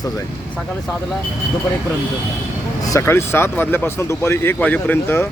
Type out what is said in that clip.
आहे? सकाळी 7ला दुपारी 1पर्यंत. सकाळी 7 वाजल्यापासून दुपारी 1 वाजेपर्यंत.